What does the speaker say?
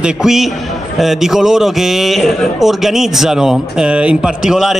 Qui di coloro che organizzano, in particolare.